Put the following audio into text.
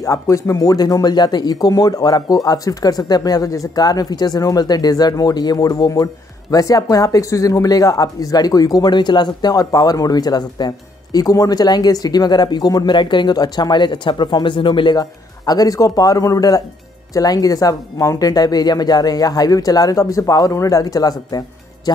आपको इसमें मोड देखने को मिल जाते हैं, इको मोड, और आपको आप शिफ्ट कर सकते हैं अपने यहाँ से, जैसे कार में फीचर्स देखने को मिलते हैं डेजर्ट मोड, ये मोड, वो मोड। वैसे आपको यहाँ पे एक स्विच देखने को मिलेगा, आप इस गाड़ी को इको मोड में चला सकते हैं और पावर मोड में चला सकते हैं। इको मोड में चलाएंगे सिटी में, अगर आप इको मोड में राइड करेंगे तो अच्छा माइलेज, अच्छा परफॉर्मेंस देखने को मिलेगा। अगर इसको आप पावर मोड में चलाएंगे, जैसे आप mountain type area में जा रहे हैं या हाईवे पे चला रहे हैं, तो आप इसे पावर मोड में डाल के चला सकते हैं।